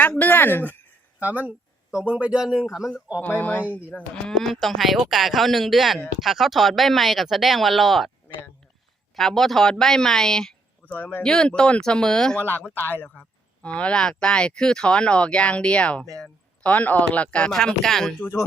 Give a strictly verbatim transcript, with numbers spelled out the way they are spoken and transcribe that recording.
จักเดือน ถ้ามันต้องเบิ่งไปเดือนหนึงค่ะมันออกใบใหม่ดีนะครับ อืมต้องให้โอกาสเขาหนึ่งเดือน ถ้าเขาถอดใบใหม่ก็แสดงว่ารอด แม่นครับ ถ้าบ่ถอดใบใหม่ บ่ถอยใหม่ ยื่นต้นเสมอ เพราะว่ารากมันตายแล้วครับ อ๋อรากใต้คือถอนออกอย่างเดียว แม่น ถอนออกแล้วก็ค้ำกัน จู่โจม